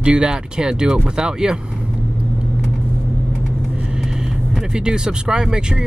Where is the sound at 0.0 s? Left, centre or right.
Centre.